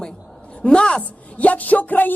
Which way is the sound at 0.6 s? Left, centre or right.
Centre.